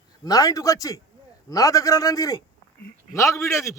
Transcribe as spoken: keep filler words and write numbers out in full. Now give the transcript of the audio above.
నా ఇంటికి వచ్చి నా దగ్గర అన్నం తిని నాకు వీడియో తీపి.